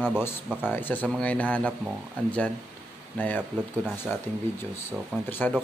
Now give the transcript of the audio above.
Mga boss, baka isa sa mga hinahanap mo, andyan, na i-upload ko na sa ating videos. So kung interesado